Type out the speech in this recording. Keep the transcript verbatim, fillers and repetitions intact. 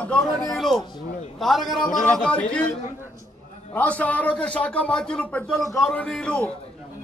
గౌరవనీయులు తారక రామారావు గారికి, రాష్ట్ర ఆరోగ్య శాఖ మాత్యులు పెద్దలు గౌరవనీయులు.